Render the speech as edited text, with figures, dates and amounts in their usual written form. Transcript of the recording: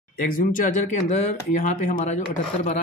Axiom charger के अंदर यहाँ पे हमारा जो 7812।